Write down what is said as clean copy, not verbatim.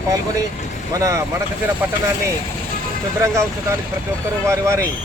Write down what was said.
పాల్గొని మన మడకశిర పట్టణాన్ని శుభ్రంగా ఉంచడానికి ప్రతి ఒక్కరూ వారి వారి.